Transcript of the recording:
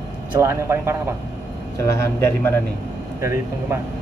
Celaan yang paling parah apa? Celaan dari mana nih? Dari penggemar.